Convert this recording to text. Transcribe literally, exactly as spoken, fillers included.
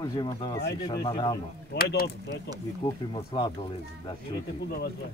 Dođemo da vas išamaramo. To je dobro, to je to. I kupimo sladoled da ćutite. Idite kuda vas dvoje.